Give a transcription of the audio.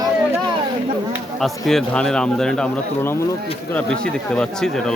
আজকে ধানের আমদানিটা আমরা তুলনামূলক কিছুটা বেশি দেখতে পাচ্ছি, যেটা।